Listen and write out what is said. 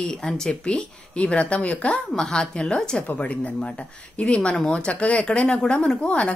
అని చెప్పి ఈ వ్రతం యొక్క మహాత్మ్యంలో చెప్పబడింది అనమాట. ఇది మనము చక్కగా ఎక్కడైనా కూడా మనకు.